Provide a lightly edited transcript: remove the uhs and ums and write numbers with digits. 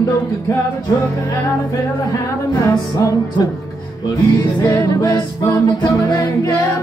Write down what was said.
Got a truck out of feather, how a nice song talk. But he's heading west from the Cumberland Gap.